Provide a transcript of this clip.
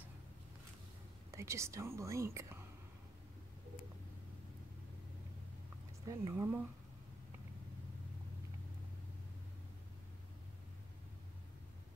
They just don't blink. Is that normal?